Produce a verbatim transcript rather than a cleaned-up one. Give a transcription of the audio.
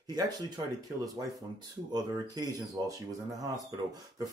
He actually tried to kill his wife on two other occasions while she was in the hospital. The